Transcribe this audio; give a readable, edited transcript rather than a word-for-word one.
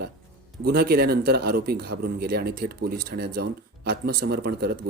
गुन्हा केल्यानंतर आरोपी घाबरून गेले आणि थेट पोलीस ठाण्यात जाऊन आत्मसमर्पण करत.